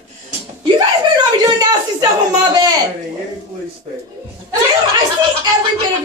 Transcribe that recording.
You guys better not be doing nasty stuff on my bed. Any police statement. Taylor, I see every bit of